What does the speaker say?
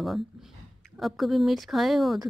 आप कभी मिर्च खाए हो? तो।